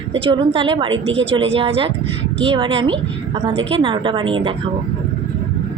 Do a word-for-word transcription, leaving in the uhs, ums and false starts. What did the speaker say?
তো চলুন তাহলে বাড়ির দিকে চলে যাওয়া যাক, গিয়ে এবারে আমি আপনাদেরকে নাড়ুটা বানিয়ে দেখাবো।